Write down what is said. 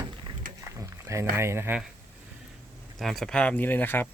ภายในนะฮะ ตามสภาพนี้เลยนะครับ